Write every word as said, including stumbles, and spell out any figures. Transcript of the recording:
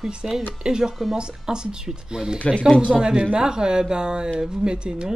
Quick save et je recommence ainsi de suite. Et Ouais, donc là, tu gagnes quand vous en avez trente mille, marre, euh, ben, euh, vous mettez non.